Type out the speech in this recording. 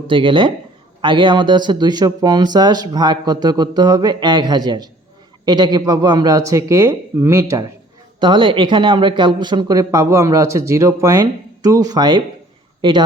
করতে গেলে আগে আমাদের হচ্ছে 250 ভাগ কত করতে হবে? 1000। এটাকে পাবো আমরা হচ্ছে কে মিটার। তাহলে এখানে আমরা ক্যালকুলেশন করে পাবো আমরা হচ্ছে 0.25। এটা।